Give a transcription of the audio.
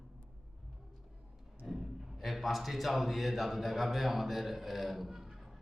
এই পাঁচটি চাল দিয়ে জাদু দেখাবে আমাদের।